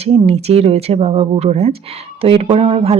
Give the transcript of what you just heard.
নিচেই রয়েছে বাবা বুড়োরাজ। তো এরপর আমরা ভালো।